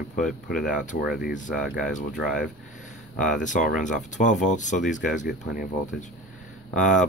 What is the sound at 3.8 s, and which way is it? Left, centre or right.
Speech, left.